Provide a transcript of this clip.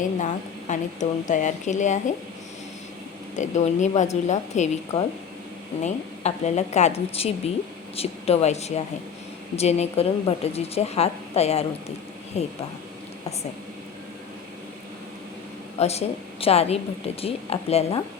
नाक आणि तोंड तयार केले आहे. ते दोन्ही बाजूला फेविकॉलने आपल्याला काजूची बी चिकटवायची आहे, जेणेकरून भटजीचे हात तयार होतील. हे पहा, असे असे चारी भटजी आपल्याला.